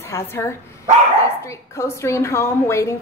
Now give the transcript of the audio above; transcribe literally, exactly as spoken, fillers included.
Has her Coastream home waiting.